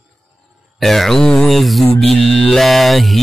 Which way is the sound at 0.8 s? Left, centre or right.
Centre.